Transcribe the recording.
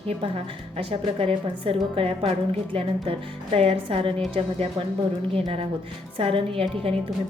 हे पहा, अशा प्रकारे आपण सर्व कळ्या पाडून घेतल्यानंतर तयार सारण याच्यामध्ये आपण भरून घेणार आहोत. सारण या ठिकाणी तुम्ही